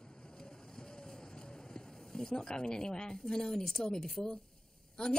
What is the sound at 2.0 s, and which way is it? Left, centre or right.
A woman's voice, centre.